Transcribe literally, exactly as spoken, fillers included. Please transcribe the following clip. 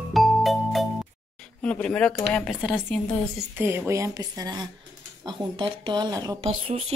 Lo primero que voy a empezar haciendo es este, voy a empezar a, a juntar toda la ropa sucia.